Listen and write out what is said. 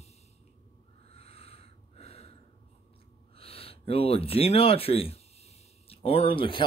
Little Gene Autry, owner of the